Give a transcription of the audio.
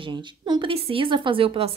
Gente, não precisa fazer o processo.